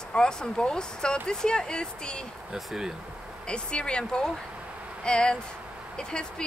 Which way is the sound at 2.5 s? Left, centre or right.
Centre.